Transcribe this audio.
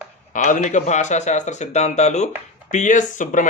ఆధునిక భాషా శాస్త్ర సిద్ధాంతాలు పిఎస్ సుబ్రహ్మణ్యం.